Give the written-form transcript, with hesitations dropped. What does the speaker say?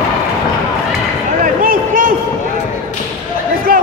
All right, move, move. Let's go.